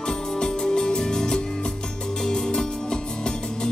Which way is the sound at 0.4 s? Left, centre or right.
Centre.